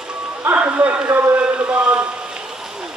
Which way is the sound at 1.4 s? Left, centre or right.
Right.